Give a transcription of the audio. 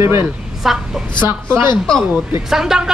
Level. Sakto. Sakto din. Putik. Sandang.